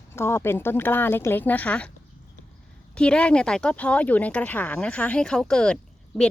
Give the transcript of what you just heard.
ก็เป็นต้นกล้าเล็กๆนะคะ ทีแรกเนี่ยต่ายก็เพาะอยู่ในกระถางนะคะ ให้เขาเกิดเบียด